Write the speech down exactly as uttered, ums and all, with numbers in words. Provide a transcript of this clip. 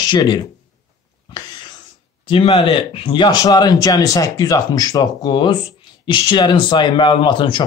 Eləyir. Deməli, yaşların cəmi səkkiz yüz altmış doqquz, işçilərin sayı məlumatını çox.